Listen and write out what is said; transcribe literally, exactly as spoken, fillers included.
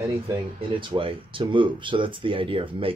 Anything in its way to move. So that's the idea of make.